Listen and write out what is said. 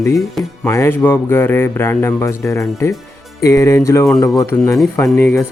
మహేష్ బాబు గారే brand ambassador అంటే ఏ రేంజ్లో ఉండబోతుందని ఫన్నీగా.